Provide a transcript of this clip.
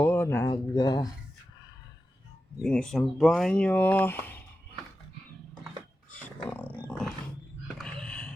Linis ng banyo. So,